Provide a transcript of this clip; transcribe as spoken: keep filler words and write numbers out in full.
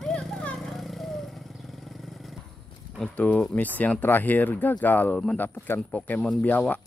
Untuk misi yang terakhir gagal mendapatkan Pokemon biawak.